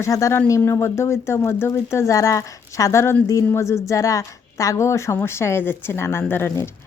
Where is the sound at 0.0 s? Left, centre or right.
Left.